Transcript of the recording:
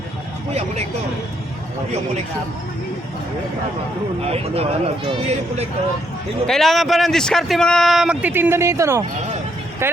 Kuya, collector. Kuya, collection. Kuya yung collector. Kailangan pa ng diskarte mga magtitinda nito, no?